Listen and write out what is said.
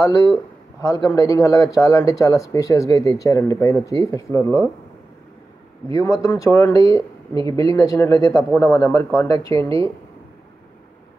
Hall come dining hall లాగా చాలా అంటే చాలా స్పేషియస్గా అయితే ఇచ్చారండి. పైన వచ్చి ఫస్ట్ ఫ్లోర్లో వ్యూ మొత్తం చూడండి. మీకు బిల్డింగ్ నచ్చినట్లయితే తప్పకుండా మా నెంబర్కి కాంటాక్ట్ చేయండి.